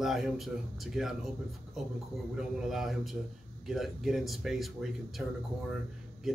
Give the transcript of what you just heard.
Allow him to get out in open court. We don't want to allow him to get in space where he can turn the corner, get.